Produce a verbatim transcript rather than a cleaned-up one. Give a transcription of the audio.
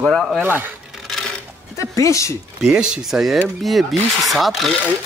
Agora, olha lá. Isso é peixe. Peixe? Isso aí é bicho, sapo.